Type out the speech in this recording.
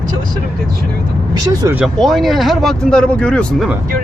Çalışırım diye düşünüyordum. Bir şey söyleyeceğim. O aynaya her baktığında araba görüyorsun, değil mi?